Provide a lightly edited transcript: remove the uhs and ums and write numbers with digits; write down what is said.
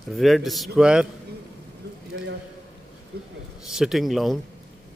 Red Square sitting lounge.